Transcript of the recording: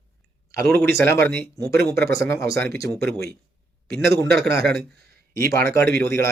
അതോടുകൂടി സലാം പറഞ്ഞ് മൂപ്പര് പ്രസംഗം അവസാനിപ്പിച്ച് മൂപ്പര് പോയി. പിന്നെ അത് കൊണ്ടുനടക്കണ ആരാണ്? ഈ പാണക്കാട് വിരോധികളായ.